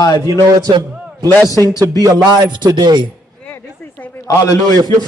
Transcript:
You know, it's a blessing to be alive today. Hallelujah. If you're